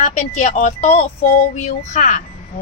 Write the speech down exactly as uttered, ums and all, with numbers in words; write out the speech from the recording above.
เป็นเกียร์ออโต้ โฟร์ wheel ค่ะ